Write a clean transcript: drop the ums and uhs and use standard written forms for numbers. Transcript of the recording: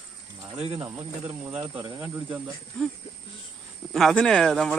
ആലോചിക്കാം, നമുക്ക് ഇങ്ങനത്തെ മൂന്നാല് തുരങ്കം കണ്ടുപിടിച്ചാ എന്താ? അതിന് നമ്മുടെ.